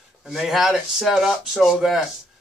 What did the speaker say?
And they had it set up so that